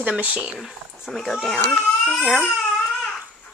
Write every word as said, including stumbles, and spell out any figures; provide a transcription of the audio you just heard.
The machine. So let me go down right here.